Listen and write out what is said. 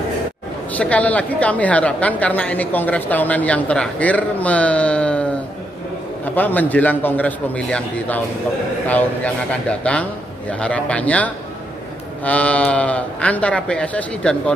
Sekali lagi kami harapkan karena ini kongres tahunan yang terakhir menjelang kongres pemilihan di tahun yang akan datang, ya harapannya antara PSSI dan